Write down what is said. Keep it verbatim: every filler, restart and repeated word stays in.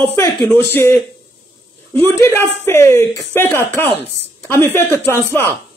Fake ló ṣe. You did that fake fake accounts. I mean fake transfer.